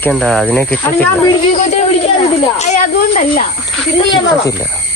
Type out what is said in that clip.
അതിനെ കിട്ടത്തില്ല. അതുകൊണ്ടല്ല. കിട്ടത്തില്ല.